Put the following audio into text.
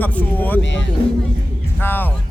กับชุด ข้าว